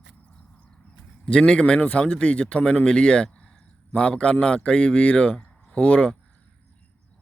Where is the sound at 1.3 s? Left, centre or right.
Centre.